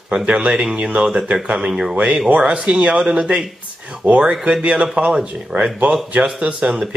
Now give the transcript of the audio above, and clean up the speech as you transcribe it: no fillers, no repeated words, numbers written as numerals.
They're letting you know that they're coming your way or asking you out on a date. Or it could be an apology, right? Both Justice and the